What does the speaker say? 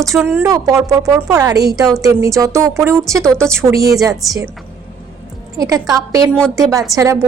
প্রচণ্ড পরপর পরপর, আর এইটাও তেমনি যত ওপরে উঠছে তত ছড়িয়ে যাচ্ছে। এটা কাপের মধ্যে বাচ্চারা।